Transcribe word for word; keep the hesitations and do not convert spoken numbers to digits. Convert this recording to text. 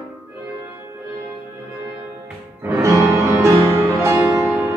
(no speech)